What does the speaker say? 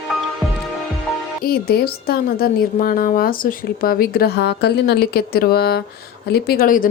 ಈ ದೇವಸ್ಥಾನದ ನಿರ್ಮಾಣ, ವಾಸ್ತುಶಿಲ್ಪ, ವಿಗ್ರಹ, ಕಲ್ಲಿನಲ್ಲಿ ಕೆತ್ತಿರುವ ಲಿಪಿಗಳು ಇದನ್ನು.